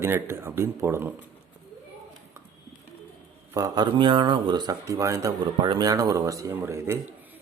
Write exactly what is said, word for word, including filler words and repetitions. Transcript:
பதினெட்டு அப்படின்னு போடணும். இப்போ அருமையான ஒரு சக்தி வாய்ந்த ஒரு பழமையான ஒரு வசிய முறை இது.